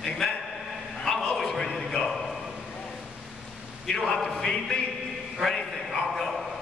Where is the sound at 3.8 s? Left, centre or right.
Centre.